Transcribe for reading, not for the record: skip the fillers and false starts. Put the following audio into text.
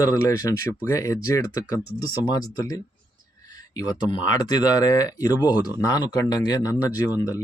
ರಿಲೇಷನ್ಶಿಪ್ಗೆ ಹೆಜ್ಜೆ ಇಡ್ತಕ್ಕಂಥದ್ದು ಸಮಾಜದಲ್ಲಿ ಇವತ್ತು ಮಾಡ್ತಿದ್ದಾರೆ ಇರಬಹುದು. ನಾನು ಕಂಡಂಗೆ ನನ್ನ ಜೀವನದಲ್ಲಿ.